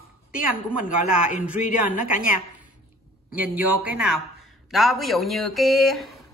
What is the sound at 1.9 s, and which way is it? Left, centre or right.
Speech, left.